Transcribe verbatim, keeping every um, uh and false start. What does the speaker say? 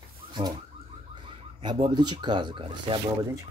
Ó. É abóbora dentro de casa, cara. Essa é a abóbora dentro de